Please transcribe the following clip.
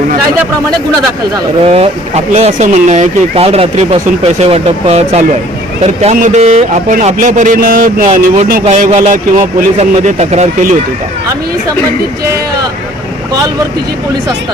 कायद्याप्रमाणे गुन्हा दाखल झाला. तर आपलं असं म्हणणं आहे की काल रात्रीपासून पैसे वाटप चालू आहे, तर त्यामध्ये आपण आपल्या परीनं निवडणूक आयोगाला किंवा पोलिसांमध्ये तक्रार केली होती का? आम्ही संबंधित जे कॉलवरती जे पोलीस असतात.